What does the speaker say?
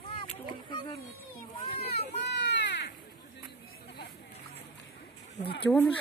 Только за ручку. Детеныш.